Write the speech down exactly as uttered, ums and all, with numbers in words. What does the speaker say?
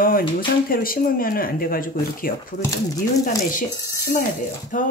이 상태로 심으면 안 돼가지고 이렇게 옆으로 좀 뉘은 다음에 시, 심어야 돼요.